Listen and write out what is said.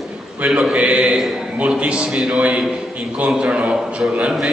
Quello che moltissimi di noi incontrano giornalmente.